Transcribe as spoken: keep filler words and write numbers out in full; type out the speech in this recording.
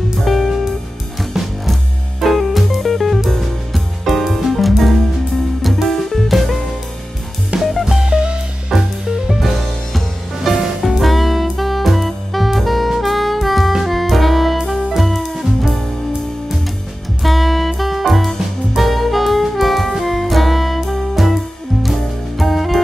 (no speech)